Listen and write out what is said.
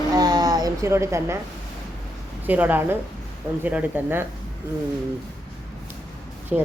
MC റോഡിൽ തന്നെ, MC റോഡാണ്, MC റോഡിൽ തന്നെ.